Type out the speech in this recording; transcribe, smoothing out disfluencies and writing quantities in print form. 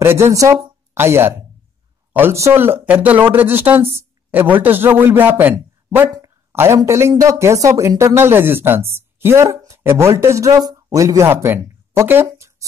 presence of IR. Also at the load resistance a voltage drop will be happen, but I am telling the case of internal resistance. Here a voltage drop will be happen. Okay.